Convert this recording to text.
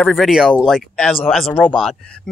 Every video, like, as a robot.